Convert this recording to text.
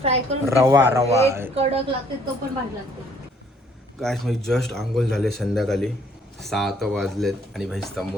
Fry करून रवा, रवा. कडक लागते, तो पण भारी लागतो. काय, म्हणजे जस्ट आंघोळ झाले संध्याकाळी, 7 वाजलेत आणि भाई स्तंभ.